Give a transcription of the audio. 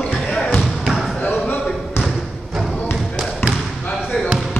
Yeah, that was nothing. Yeah. I have to say that was.